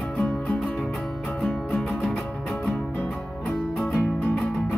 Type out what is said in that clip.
(no speech)